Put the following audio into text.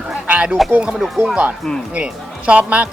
ดูกุ้งเข้ามาดูกุ้งก่อน นี่ชอบมาก